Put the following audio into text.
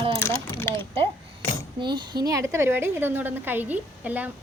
വേണ്ട എല്ലാം ഇട്ട് ഇനി അടുത്ത പരിപാടി ഇതൊന്നുകൂടെ ഒന്ന് കഴുകി എല്ലാം.